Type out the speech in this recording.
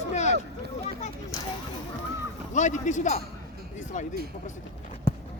Мяч. Владик, иди сюда. Иди сюда, иди, попроси.